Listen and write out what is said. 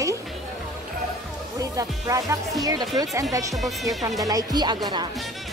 With the products here, the fruits and vegetables here from the Laiki Agora.